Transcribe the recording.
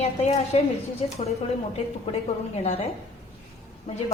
आता या अशा मिरचीचे थोडे थोडे मोठे तुकडे करून घेणार आहे, म्हणजे.